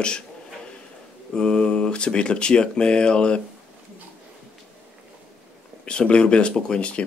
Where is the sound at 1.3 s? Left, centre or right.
Centre.